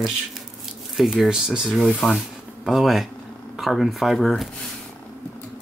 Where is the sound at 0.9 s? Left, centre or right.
Centre.